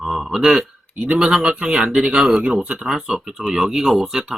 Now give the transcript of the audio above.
근데 이등변 삼각형이 안 되니까 여기는 5세타를 할 수 없겠죠. 여기가 5세타.